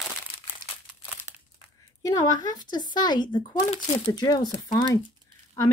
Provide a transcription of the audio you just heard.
You know, I have to say the quality of the drills are fine. I